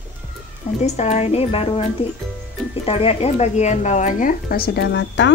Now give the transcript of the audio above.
Nanti setelah ini baru nanti kita lihat ya bagian bawahnya pas sudah matang.